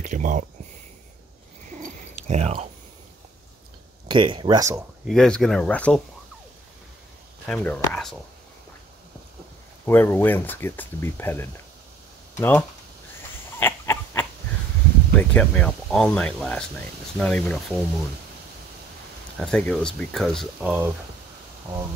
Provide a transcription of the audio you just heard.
Him out. Now. Okay, wrestle. You guys gonna wrestle? Time to wrestle. Whoever wins gets to be petted. No? They kept me up all night last night. It's not even a full moon. I think it was because of all